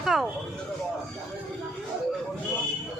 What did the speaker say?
খাও।